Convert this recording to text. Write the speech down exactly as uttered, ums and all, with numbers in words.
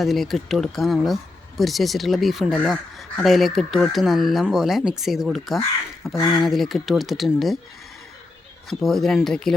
അതിലേക്ക് ഇട്ട് കൊടുക്കുക. നമ്മൾ പൊരിച്ച് വെച്ചിട്ടുള്ള ബീഫ് ഉണ്ടല്ലോ, അതതിലേക്ക് ഇട്ട് കൊടുത്ത് നല്ല പോലെ മിക്സ് ചെയ്ത് കൊടുക്കുക. അപ്പോൾ ഞാൻ അതിലേക്ക് ഇട്ട് കൊടുത്തിട്ടുണ്ട്. അപ്പോൾ ഇത് രണ്ടര കിലോ.